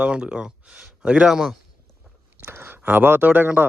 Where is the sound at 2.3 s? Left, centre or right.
Right.